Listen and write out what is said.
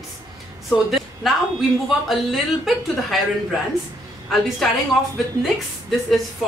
So now we move up a little bit to the higher end brands. I'll be starting off with NYX. This is